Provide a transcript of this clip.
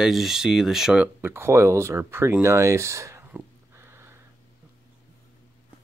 As you see, the coils are pretty nice.